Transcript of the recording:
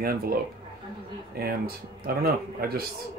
envelope. And I don't know, I just